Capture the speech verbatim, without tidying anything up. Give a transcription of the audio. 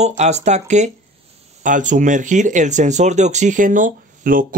Hasta que al sumergir el sensor de oxígeno lo